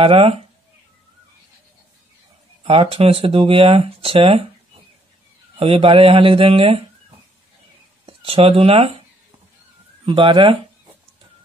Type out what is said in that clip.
12, 8 में से 2 गया 6, अब ये 12 यहाँ लिख देंगे, 6 दूना 12।